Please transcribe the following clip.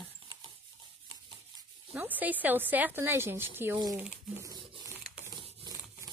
Não sei se é o certo, né, gente, que eu...